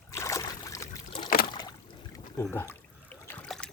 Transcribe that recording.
Aga.